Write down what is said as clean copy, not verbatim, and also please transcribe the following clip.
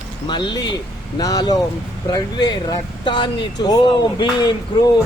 మళ్ళీ నాలో ప్రవే రక్తాన్ని ఓం భీం క్రూ.